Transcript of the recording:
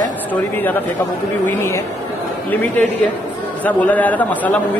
Story भी ज़्यादा फेंका फूकी भी हुई नहीं है, लिमिटेड ही है। जैसा बोला जा रहा था मसाला मूवी।